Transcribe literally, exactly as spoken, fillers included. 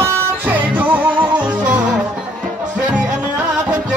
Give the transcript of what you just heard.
Seydou Sow. Seri.